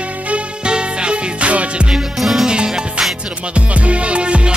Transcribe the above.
Southeast Georgia, nigga. Represent to the motherfucking fullest, you know.